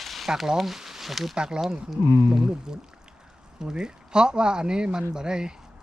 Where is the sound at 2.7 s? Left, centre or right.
Right.